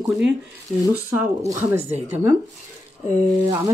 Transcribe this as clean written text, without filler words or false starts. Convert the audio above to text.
إيه نص ساعة و5 دقايق. تمام. عملت.